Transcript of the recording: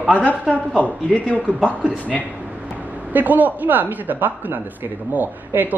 アダプターとかを入れておくバッグですね。で、この今見せたバッグなんですけれども、